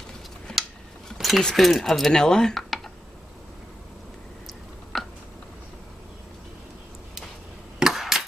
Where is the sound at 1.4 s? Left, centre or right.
Centre.